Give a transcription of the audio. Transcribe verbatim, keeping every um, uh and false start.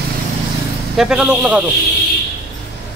Cafe का lock लगा दो।